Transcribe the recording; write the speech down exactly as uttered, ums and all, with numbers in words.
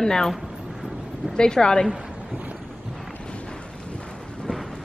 Now. Stay trotting.